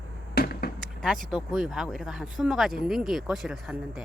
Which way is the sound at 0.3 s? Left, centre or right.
Left.